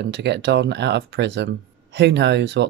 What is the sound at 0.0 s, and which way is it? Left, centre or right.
Speech, right.